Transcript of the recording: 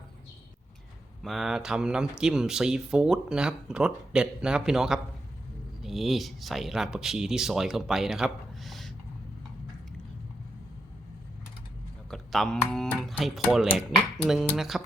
มาทำน้ำจิ้มซีฟู้ดนะครับรสเด็ดนะครับพี่น้องครับ นี่ใส่รากผักชีที่ซอยเข้าไปนะครับ แล้วก็ตำให้พอแหลกนิดนึงนะครับ